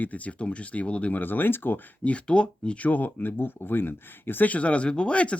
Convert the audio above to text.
Політиці, в тому числі і Володимира Зеленського, ніхто нічого не був винен. І все, що зараз відбувається,